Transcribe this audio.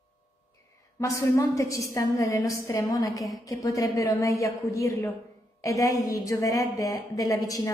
Ma sul monte ci stanno le nostre monache che potrebbero meglio accudirlo, ed egli gioverebbe della vicinanza.